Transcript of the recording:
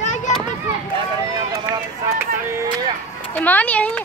ईमान यही।